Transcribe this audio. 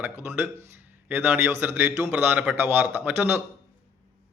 നടക്കുന്നുണ്ട് എന്നാണ് ഈ അവസരത്തിൽ ഏറ്റവും പ്രധാനപ്പെട്ട വാർത്ത. മറ്റൊന്ന്,